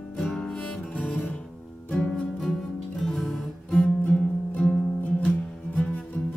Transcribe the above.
(no speech)